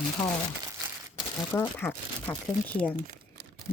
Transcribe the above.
ห่อ แล้วก็ผักเครื่องเคียง